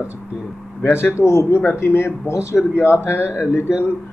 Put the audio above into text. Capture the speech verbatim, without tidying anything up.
सकते हैं। वैसे तो होम्योपैथी में बहुत सी अद्वियात हैं, लेकिन।